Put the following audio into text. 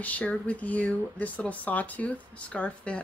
I shared with you this little sawtooth scarf that